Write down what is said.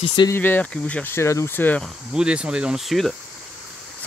Si c'est l'hiver que vous cherchez la douceur, vous descendez dans le sud.